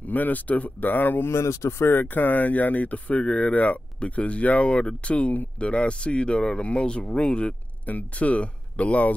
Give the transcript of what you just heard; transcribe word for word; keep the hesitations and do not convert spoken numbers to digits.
Minister, the Honorable Minister Farrakhan, y'all need to figure it out, because y'all are the two that I see that are the most rooted into the laws.